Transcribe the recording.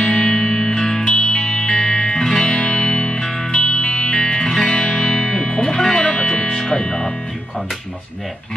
この辺はなんかちょっと近いなっていう感じしますね。